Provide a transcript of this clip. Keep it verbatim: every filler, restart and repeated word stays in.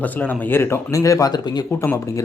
பஸ்ஸில் நம்ம ஏறிட்டோம். நீங்களே பார்த்துருப்பீங்க கூட்டம் அப்படிங்கிறது.